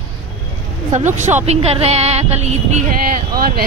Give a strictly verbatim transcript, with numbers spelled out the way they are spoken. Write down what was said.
सब लोग शॉपिंग कर रहे हैं, कल ईद भी है और।